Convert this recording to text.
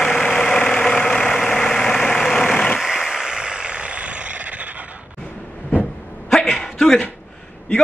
はい、というわけで。